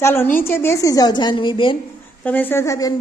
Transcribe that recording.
ચાલો, નીચે બેસી જાઓ જાહ્નવીબેન. તમે શ્રદ્ધાબેન.